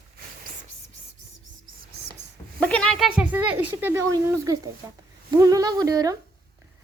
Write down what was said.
Pis, pis, pis, pis, pis, pis, pis. Bakın arkadaşlar, size ışıkla bir oyunumuz göstereceğim. Burnuna vuruyorum.